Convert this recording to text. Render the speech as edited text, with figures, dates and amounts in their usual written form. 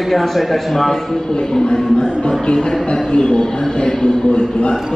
発車いたします。空港へと参ります。特急はるか9号関西空港行きは。